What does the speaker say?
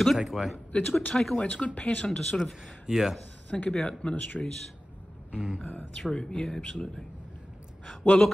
Takeaway. It's a good takeaway. It's a good pattern to sort of think about ministries through. Yeah, absolutely. Well, look,